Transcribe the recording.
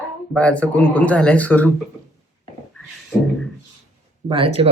बाळाचं कुंकून झालंय सुरू. बाळाचे.